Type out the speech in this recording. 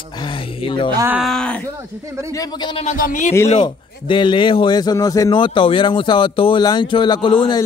Ay, Hilo. Ay. ¿Y por qué no me mandó a mí, pues? Hilo, de lejos eso no se nota. Hubieran usado todo el ancho de la columna y